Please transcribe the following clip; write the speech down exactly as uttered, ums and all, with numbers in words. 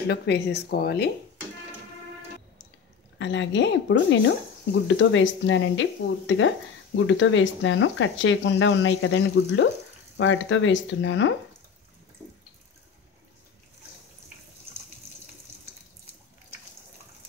లోకి వేసేసుకోవాలి. అలాగే ఇప్పుడు నేను గుడ్డుతో వేస్తున్నానండి, పూర్తిగా గుడ్డుతో వేస్తున్నాను. కట్ చేయకుండా ఉన్నాయి కదండి గుడ్లు, వాటితో వేస్తున్నాను.